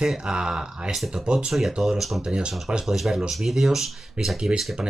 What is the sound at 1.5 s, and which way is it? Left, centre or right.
Speech, centre.